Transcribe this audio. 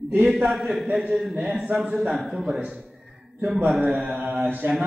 འདིའི་ལྟ་སྤྱོད་ཕལ་ཆེར་ནི་བསམ་སེ་དང་མཐུན་པར་བཞག་ན།